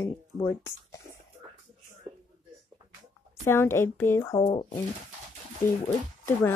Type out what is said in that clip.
woods. Found a big hole in the ground.